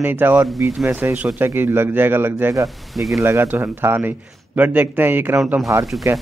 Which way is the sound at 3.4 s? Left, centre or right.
Right.